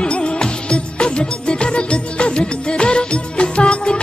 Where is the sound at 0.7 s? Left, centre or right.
Left.